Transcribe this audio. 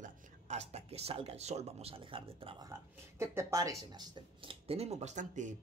Hasta que salga el sol vamos a dejar de trabajar. ¿Qué te parece, mi asistente? Tenemos bastante.